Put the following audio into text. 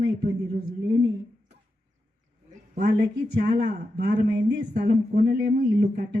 అయిపోయింది. ఈరోజు లేని వాళ్ళకి చాలా భారమైంది. స్థలం కొనలేము, ఇల్లు కట్టలేము.